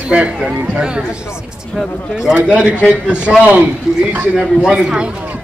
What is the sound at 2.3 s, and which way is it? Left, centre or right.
A man's voice, right.